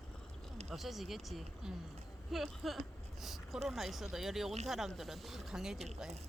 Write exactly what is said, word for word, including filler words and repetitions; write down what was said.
없어지겠지. 음. 코로나 있어도 여기 온 사람들은 다 강해질 거야.